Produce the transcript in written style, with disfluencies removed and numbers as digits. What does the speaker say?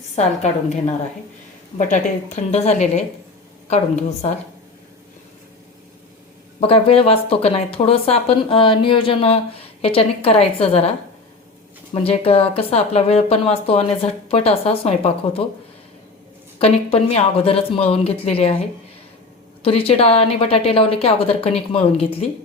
साल काढून घेणार आहे. बटाटे थंड झालेले आहेत, काढून घेऊ साल. बघा वेळ वाचतो का नाही, थोडंसं आपण नियोजन ह्याच्याने करायचं जरा, म्हणजे कसं आपला वेळ पण वाचतो आणि झटपट असा स्वयंपाक होतो. कणिक पण मी अगोदरच मळून घेतलेली आहे. तुरीची डाळ आणि बटाटे लावले की अगोदर कणिक मळून घेतली.